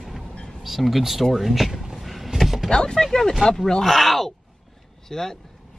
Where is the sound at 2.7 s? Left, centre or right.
Centre.